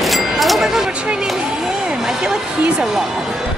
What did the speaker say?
Oh my God, what should I name him? I feel like he's a Rob.